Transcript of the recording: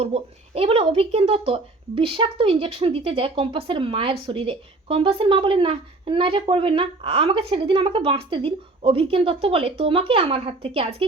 করবো। এই বলে অভিজ্ঞান দত্ত বিষাক্ত ইঞ্জেকশন দিতে যায় কম্পাসের মায়ের শরীরে। কম্পাসের মা বলে, না না, এটা করবেন না, আমাকে ছেড়ে দিন, আমাকে বাঁচতে দিন। অভিজ্ঞান দত্ত বলে, তোমাকে আমার হাত থেকে আজকে